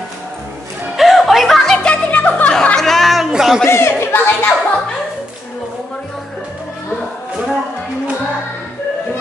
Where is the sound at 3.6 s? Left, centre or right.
Left.